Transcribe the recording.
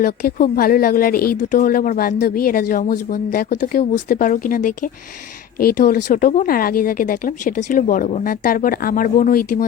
উপলক্ষে খুব ভালো লাগলো। আর এই দুটো হলো আমার বান্ধবী, এরা যমজ বোন। দেখো তো কেউ বুঝতে পারো কিনা দেখে। এইটা হলো ছোটো বোন, আর আগে যাকে দেখলাম সেটা ছিল বড় বোন। আর তারপর আমার বোনও ইতিমধ্যে।